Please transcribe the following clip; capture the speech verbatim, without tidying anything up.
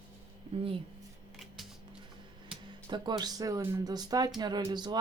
Ні. Також сили недостатньо реалізувати.